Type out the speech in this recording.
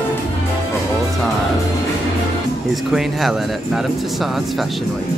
For all time. Here's Queen Helen at Madame Tussauds Fashion Week.